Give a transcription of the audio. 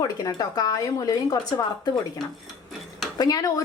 പൊടിക്കണം കേട്ടോ. കായും ഉലുവയും കുറച്ച് വറുത്ത് പൊടിക്കണം. അപ്പം ഞാൻ